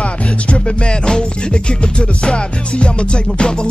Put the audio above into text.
Stripping mad hoes and kick them to the side. See, I'm the type of brother who